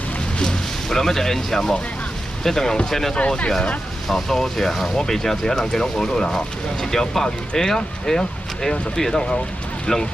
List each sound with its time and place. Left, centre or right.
0.4 s speech: centre
3.3 s speech: left
4.1 s speech: centre